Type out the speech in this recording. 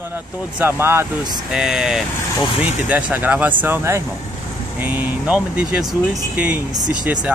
A todos amados ouvintes desta gravação, né, irmão? Em nome de Jesus, quem assistisse.